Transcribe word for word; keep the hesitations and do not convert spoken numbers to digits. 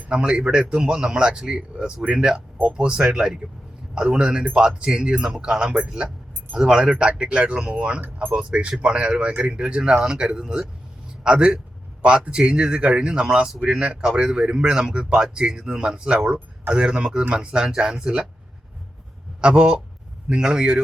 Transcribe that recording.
നമ്മൾ ഇവിടെ എത്തുമ്പോൾ നമ്മൾ ആക്ച്വലി സൂര്യന്റെ ഓപ്പോസിറ്റ് സൈഡിലായിരിക്കും. അതുകൊണ്ട് തന്നെ ഇതിന്റെ പാത്ത് ചേഞ്ച് ചെയ്ത് നമുക്ക് കാണാൻ പറ്റില്ല. അത് വളരെ ടാക്ടിക്കൽ ആയിട്ടുള്ള മൂവാണ്. അപ്പോൾ സ്പേസ് ഷിപ്പ് ആണെങ്കിൽ അവർ ഭയങ്കര ഇന്റലിജന്റ് ആണെന്ന് കരുതുന്നത്. അത് പാത്ത് ചേഞ്ച് ചെയ്ത് കഴിഞ്ഞ് നമ്മൾ ആ സൂര്യനെ കവർ ചെയ്ത് വരുമ്പോഴേ നമുക്ക് പാത്ത് ചേഞ്ച് ചെയ്യുന്നത് മനസ്സിലാവുള്ളൂ. അതുവരെ നമുക്കത് മനസ്സിലാകാൻ ചാൻസ് ഇല്ല. അപ്പോൾ നിങ്ങളും ഈ ഒരു